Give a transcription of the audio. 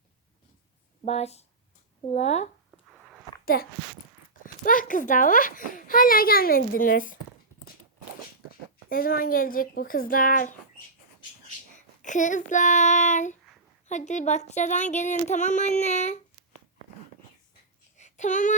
Başladı. Vah kızlar vah. Hala gelmediniz. Ne zaman gelecek bu kızlar? Kızlar. Hadi bahçeden gelin, tamam anne. Tamam.